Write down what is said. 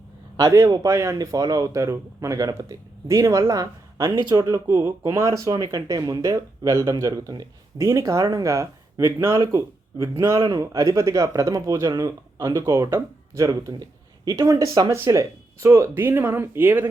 అదే ఉపాయాన్ని ఫాలో అవుతారు మన గణపతి. దీనివల్ల అన్ని చోట్లకు కుమారస్వామి కంటే ముందే వెళ్ళడం జరుగుతుంది. దీని కారణంగా విఘ్నాలను అధిపతిగా ప్రథమ పూజలను అందుకోవటం జరుగుతుంది. ఇటువంటి సమస్యలే. సో దీన్ని మనం ఏ విధంగా